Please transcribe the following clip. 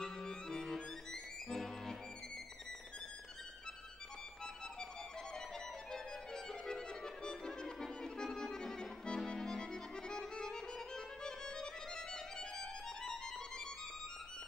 (no speech)